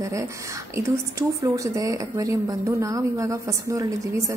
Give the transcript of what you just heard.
ಇದು 2 ಫ್ಲೋರ್ಸ್ ಇದೆ ಅಕ್ವೇರಿಯಂ ಬಂದು. ನಾವು ಇವಾಗ ಫಸ್ಟ್ ಫ್ಲೋರಲ್ಲಿ ಇದ್ದೀವಿ.